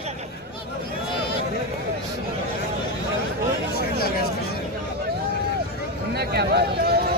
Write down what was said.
क्या?